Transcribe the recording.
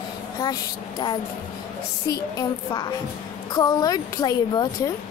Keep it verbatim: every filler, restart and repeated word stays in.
Hashtag C M F A. Colored play button.